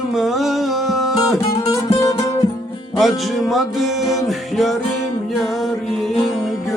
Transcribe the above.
Acımadın yarim yarim.